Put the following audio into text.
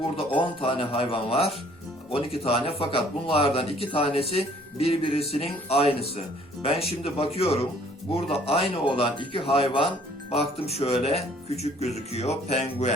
Burada 10 tane hayvan var. 12 tane, fakat bunlardan 2 tanesi birbirisinin aynısı. Ben şimdi bakıyorum. Burada aynı olan iki hayvan, baktım şöyle küçük gözüküyor. Penguen.